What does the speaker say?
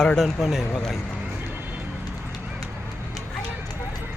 Garden पण आहे बघा इथं.